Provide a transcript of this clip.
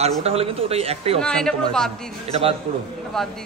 আর ওটা হলে কিন্তু ওটাই একটাই অপশন। এটা পুরো বাদ দিয়ে দিচ্ছি। এটা বাদ পুরো। এটা বাদ দিয়ে।